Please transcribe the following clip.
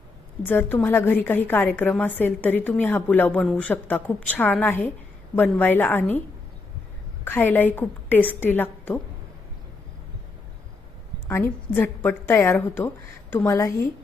जर तुम्हाला घरी काही कार्यक्रम असेल तरी तुम्ही हा पुलाव बनवू शकता. खूप छान आहे बनवायला आणि खायलाही खूप टेस्टी लागतो आणि झटपट तयार होतो. तुम्हाला ही.